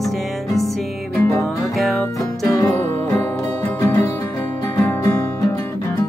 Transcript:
Stand to see me walk out the door.